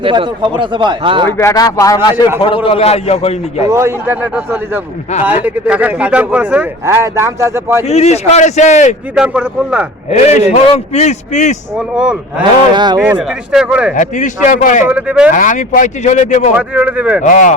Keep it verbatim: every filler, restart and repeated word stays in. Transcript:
তোর খবর আছে ভাই। ওই বেটা পার মাসে ফটো তোলে আর ইয়ে করিনি। ও ইন্টারনেটে চলে যাবো। কাকা কি দাম করেছে? হ্যাঁ, দাম চাচ্ছে পঁয়ত্রিশ। তিরিশ করেছে। কি দাম করেছে কোনলা? এই সরম পিস পিস। ওল ওল হ্যাঁ, তিরিশ তিরিশ টাকা করে। হ্যাঁ, তিরিশ টাকা করে। আপনি কত হলে দেবেন? আর আমি পঁয়ত্রিশ হলে দেবো। পঁয়ত্রিশ হলে দেবেন। হ্যাঁ।